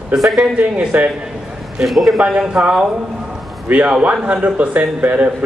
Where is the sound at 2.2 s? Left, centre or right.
Centre.